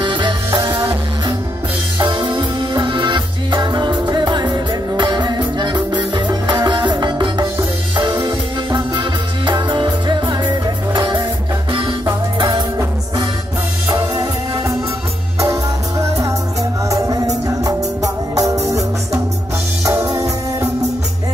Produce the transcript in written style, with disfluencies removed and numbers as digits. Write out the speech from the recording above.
Si anoche bailé con ella, si anoche bailé con ella, bailando esta cancionera en las playas de Marbella, bailando esta cancionera.